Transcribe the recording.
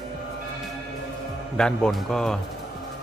ด้านบนก็